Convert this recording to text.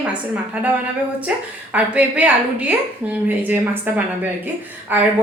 মাছের মাথাটা বানাবে হচ্ছে, আর পেঁপে আলু দিয়ে এই যে মাছটা বানাবে আর কি। আর।